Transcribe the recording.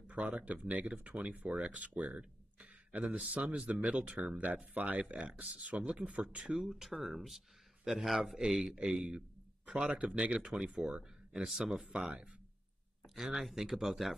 Product of negative 24x squared. And then the sum is the middle term, that 5x. So I'm looking for two terms that have a product of negative 24 and a sum of 5. And I think about that.